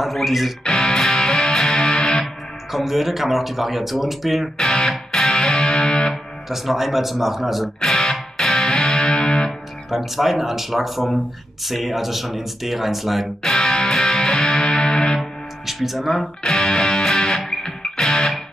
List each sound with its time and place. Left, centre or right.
0.0 s speech: centre
0.7 s music: centre
2.7 s speech: centre
4.6 s music: centre
6.5 s speech: centre
7.8 s music: centre
9.8 s speech: centre
13.4 s music: centre
15.6 s speech: centre
16.4 s music: centre